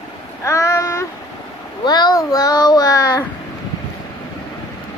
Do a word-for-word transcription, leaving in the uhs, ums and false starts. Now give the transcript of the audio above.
Um, well, though, uh...